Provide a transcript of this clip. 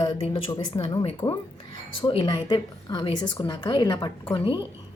దీనిలో చూపిస్తున్నాను మీకు. సో ఇలా అయితే వేసేసుకున్నాక ఇలా పట్టుకొని.